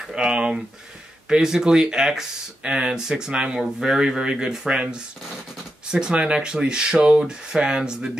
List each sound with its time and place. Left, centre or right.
0.1 s speech: centre